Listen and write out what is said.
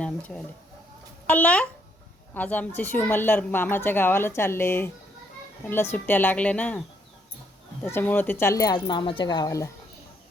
आमचेवाले चालला. आज आमचे शिवमल्हार मामाच्या गावाला चालले. त्यांना सुट्ट्या लागल्या ना, त्याच्यामुळं ते चालले आज मामाच्या गावाला.